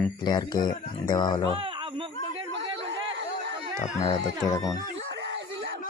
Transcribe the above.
প্লেয়ারকে দেওয়া হলো। তো আপনারা দেখতে থাকুন।